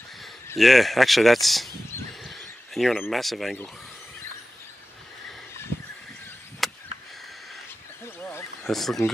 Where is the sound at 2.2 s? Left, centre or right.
Centre.